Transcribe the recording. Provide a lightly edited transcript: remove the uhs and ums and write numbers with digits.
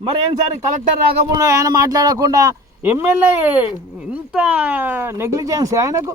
మరి ఏం sir collector రాకుండా ఆయన మాట్లాడకుండా ఎమ్మెల్యే ఇంత నెగ్లిజెన్స్ ఆయనకు.